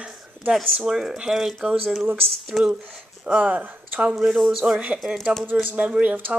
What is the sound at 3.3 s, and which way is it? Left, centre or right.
Speech, right.